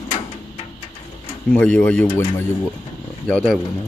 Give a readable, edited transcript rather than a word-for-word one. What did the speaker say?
咁佢要換咪要換，有得係換啦。